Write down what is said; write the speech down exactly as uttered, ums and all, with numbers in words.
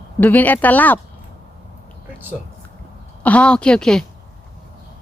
Du vill äta lapp? Pizza. อ๋อโอเค โอเค.